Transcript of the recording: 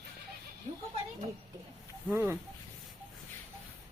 हम्म.